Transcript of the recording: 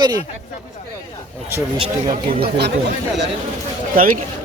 120 টাকা কেজি ফুলকপি। তবে।